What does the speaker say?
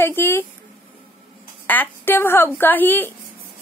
है कि active hub का ही।